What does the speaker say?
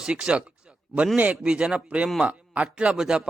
શિક્ષક બંને એકબીજાના પ્રેમમાં આટલા બધા.